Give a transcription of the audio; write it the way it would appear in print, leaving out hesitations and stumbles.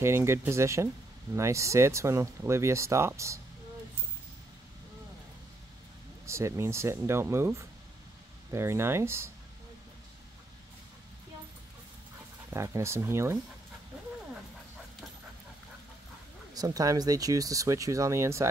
Maintaining good position. Nice sits when Olivia stops. Sit means sit and don't move. Very nice. Back into some heeling. Sometimes they choose to switch who's on the inside.